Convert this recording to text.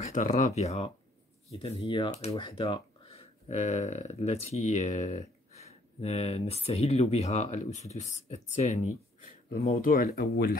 الوحدة الرابعة، إذن هي الوحدة التي نستهل بها الأسدس الثاني. الموضوع الأول.